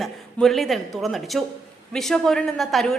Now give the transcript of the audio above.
മുരളീധരൻ തുറന്നടിച്ചു. വിശ്വപൗരൻ എന്ന തരൂർ.